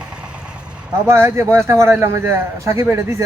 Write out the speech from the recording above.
হ্যাঁ ভাই, এই যে বয়সটা বাড়াইলাম, এই যে সাকিব এটা দিছে।